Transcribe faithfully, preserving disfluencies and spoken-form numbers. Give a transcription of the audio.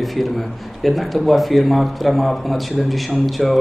Firmy. Jednak to była firma, która ma ponad siedemdziesiąt.